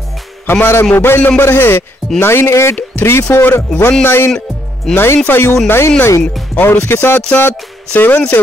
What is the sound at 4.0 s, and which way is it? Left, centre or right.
Speech, left.